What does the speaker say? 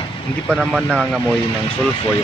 Hindi pa naman nangangamoy ng sulfur.